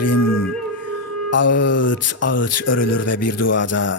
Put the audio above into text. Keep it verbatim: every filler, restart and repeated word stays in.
Ağıt ağıt örülür de bir duada.